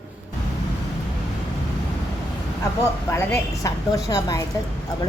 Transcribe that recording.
അപ്പോൾ വളരെ സന്തോഷമായിട്ട് നമ്മൾ.